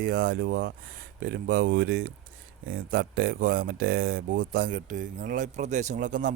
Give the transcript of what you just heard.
ആലുവ, പെരുമ്പാവൂർ, മറ്റേ ഭൂതത്താൻകെട്ട്, ഇങ്ങനെയുള്ള പ്രദേശങ്ങളൊക്കെ.